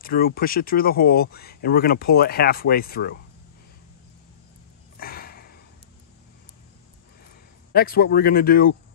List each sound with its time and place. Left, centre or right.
0.0 s speech: left
4.9 s a sound: left
7.7 s speech: left